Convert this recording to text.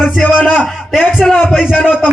સેવાના ટેક્સના પૈસાનો.